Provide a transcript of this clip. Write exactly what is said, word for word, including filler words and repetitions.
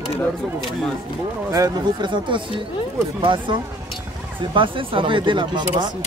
Euh, nous vous présentons aussi le bassin. Ce bassin, ça va aider la maman.